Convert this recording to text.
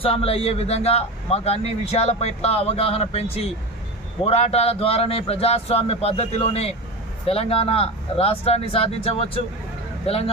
అయ్యే విధంగా మాకు అన్ని విషయాల పట్ల అవగాహన పెంచి పోరాటాల ద్వారానే ప్రజాస్వామ్య పద్ధతిలోనే తెలంగాణ రాష్ట్రాన్ని సాధించవచ్చు. తెలంగాణ.